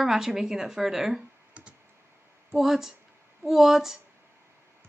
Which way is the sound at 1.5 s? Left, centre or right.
Right.